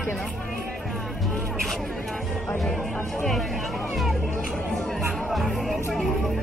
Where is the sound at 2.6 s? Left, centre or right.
Centre.